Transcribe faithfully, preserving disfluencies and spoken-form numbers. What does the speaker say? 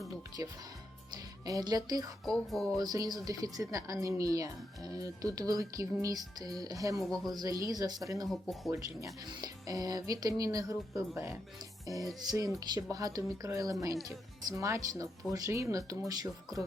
Продуктів. Для тих, в кого залізодефіцитна анемія, тут великий вміст гемового заліза тваринного походження, вітаміни групи Б, цинк, ще багато мікроелементів. Смачно, поживно, тому що в крові.